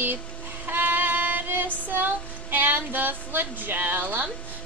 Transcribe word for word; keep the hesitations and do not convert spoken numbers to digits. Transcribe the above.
Pedicel and the flagellum.